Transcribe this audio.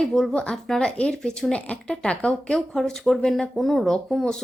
বলবো আপনারা এর পেছনে একটা টাকাও কেউ খরচ করবেন না, কোনো রকম ওষুধ।